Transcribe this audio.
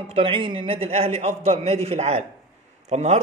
مقتنعين ان النادي الأهلي أفضل نادي في العالم. فالنهارده.